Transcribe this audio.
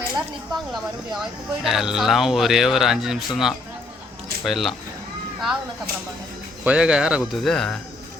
எல்லாரும் நிப்பாங்களா மறுபடியும்? இப்போ போயிட்டு எல்லாம் ஒரே ஒரு 5 நிமிஷம் தான், போயிடலாம். ராகுல சாப்பிட்றாங்க. கொய்யாக்காய் யாரை குத்துது?